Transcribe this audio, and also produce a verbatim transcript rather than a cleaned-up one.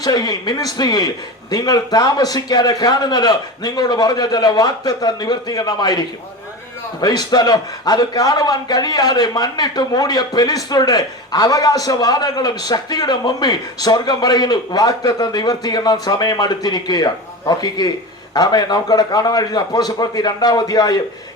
മിനിസ്ട്രിയിൽ നിങ്ങൾ താമസിക്കാതെ കാണുന്നത് നിങ്ങളോട് പറഞ്ഞ ചില വാഗ്ദത്ത നിവർത്തീകരണമായിരിക്കും. Praise the Lord. അത് കാണുവാൻ കഴിയാതെ മണ്ണിട്ട് മൂടിയ ഫെലിസ്ത്യരുടെ അവകാശവാദങ്ങളും ശക്തിയുടെ മുമ്പിൽ സ്വർഗം പറയുന്നു, വാഗ്ദത്ത നിവർത്തീകരണം സമയം അടുത്തിരിക്കുകയാണ്. നോക്കിക്കേ, ആമേ. നമുക്കവിടെ കാണാൻ കഴിഞ്ഞ അപ്പോസ്തലപ്രവൃത്തി രണ്ടാം അധ്യായം.